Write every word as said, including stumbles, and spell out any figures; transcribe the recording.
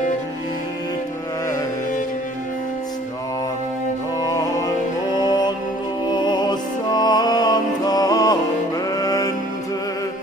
Stando al mondo santamente.